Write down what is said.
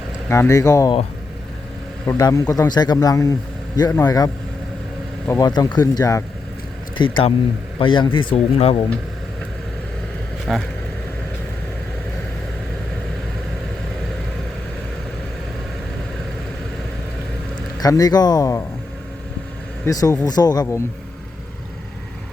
งานนี้ก็ รถดำก็ต้องใช้กำลังเยอะหน่อยครับ เพราะว่าต้องขึ้นจาก ที่ต่ำไปยังที่สูงนะครับผม อ่ะ คันนี้ก็ มิซูฟูโซครับผม